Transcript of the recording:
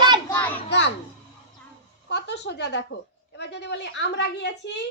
গান। কত সোজা দেখো। এবার যদি বলি আমরা গিয়েছি।